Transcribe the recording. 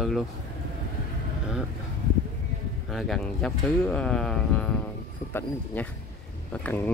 Luôn. Đó. Gần giáo xứ Phước Tỉnh anh chị nha. Cần.